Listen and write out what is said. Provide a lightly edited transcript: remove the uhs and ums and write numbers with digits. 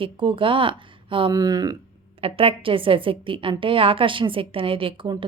ఎక్కువగా అట్రాక్ట్ చేసే శక్తి అంటే ఆకర్షణ శక్తి అనేది ఎక్కువ ఉంటుంది.